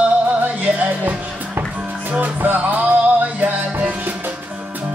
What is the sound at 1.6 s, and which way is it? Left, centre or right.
Music, right.